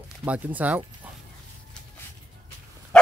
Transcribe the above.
396.